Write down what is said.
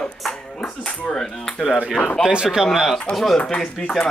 What's the score right now? Get out of here. Thanks for coming out. That's probably the biggest beatdown.